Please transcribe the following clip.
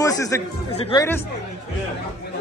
Louis is the greatest? Yeah.